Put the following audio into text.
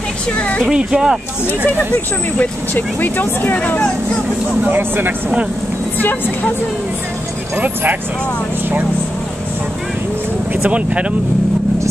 Picture. Three Jeffs. Can you take a picture of me with the chicken? Wait, don't scare them. I want to sit next to one. It's Jeff's cousins. What about taxes? Shorts. Can someone pet him?